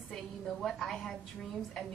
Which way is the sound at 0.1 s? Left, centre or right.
Centre.